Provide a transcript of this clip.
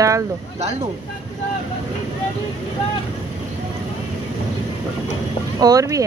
डाल दो। डाल दो। और भी है।